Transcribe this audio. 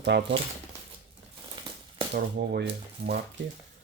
Татор торгової марки.